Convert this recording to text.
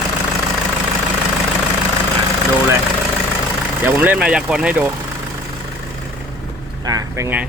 ดูเลย เดี๋ยวผมเล่นมายากลให้ดู เป็นไง